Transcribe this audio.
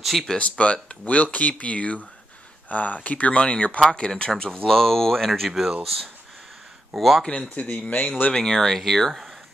Cheapest, but will keep your money in your pocket in terms of low energy bills. We're walking into the main living area here.